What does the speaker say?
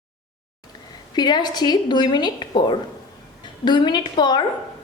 ফিরে আসছি 2 মিনিট পর। 2 মিনিট পর।